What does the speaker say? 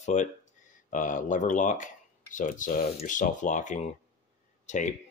Foot LeverLoc. So it's your self-locking tape.